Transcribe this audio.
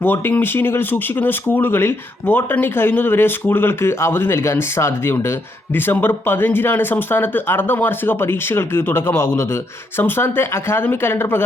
Voting മെഷീനുകൾ സൂക്ഷിക്കുന്ന സ്കൂളുകളിൽ വോട്ടെണ്ണി കഴിയുന്നതുവരെ സ്കൂളുകൾക്ക് അവധി നൽകാൻ സാധ്യതയുണ്ട്. ഡിസംബർ 15-നാണ് സംസ്ഥാനത്ത് അർദ്ധവാർഷിക പരീക്ഷകൾക്ക് തുടക്കമാകുന്നത്. സംസ്ഥാനത്തെ അക്കാദമിക് കലണ്ടർ പ്രകാരം.